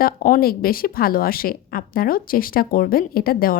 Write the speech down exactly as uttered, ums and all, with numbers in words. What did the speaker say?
অনেক বেশি ভালো আসে। আপনারাও চেষ্টা করবেন এটা দেওয়ার।